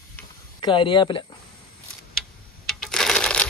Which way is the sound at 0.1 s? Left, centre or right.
Centre.